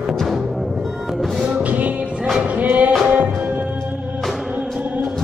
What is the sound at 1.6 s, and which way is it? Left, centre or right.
Music, right.